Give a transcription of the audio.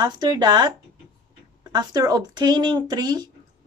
After that, after obtaining 3